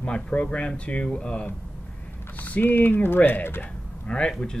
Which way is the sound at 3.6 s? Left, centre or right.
Centre.